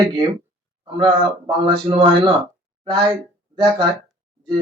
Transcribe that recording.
Game আমরা বাংলা সিনেমায় না প্রায় দেখায় যে।